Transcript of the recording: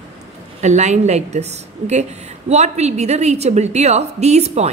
A line like this. Okay, what will be the reachability of these points?